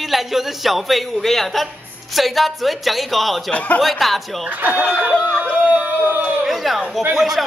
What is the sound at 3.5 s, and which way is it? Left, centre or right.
Speech, left.